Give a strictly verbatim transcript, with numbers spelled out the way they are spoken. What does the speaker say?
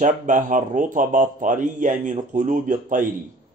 شبه الرطب الطري من قلوب الطير.